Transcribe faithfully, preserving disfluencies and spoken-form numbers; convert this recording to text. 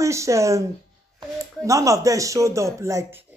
Wish um, none of them showed up like.